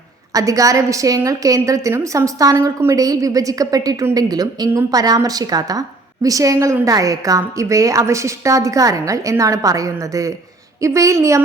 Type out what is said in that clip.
അധികാര വിഷയങ്ങൾ കേന്ദ്രത്തിനും സംസ്ഥാനങ്ങൾക്കുമിടയിൽ വിഭജിക്കപ്പെട്ടിട്ടുണ്ടെങ്കിലും എങ്ങും പരാമർശിക്കാത്ത വിഷയങ്ങളുണ്ടായേക്കാം. ഇവയെ അവശിഷ്ടാധികാരങ്ങൾ എന്നാണ് പറയുന്നത്. ഇവയിൽ നിയമ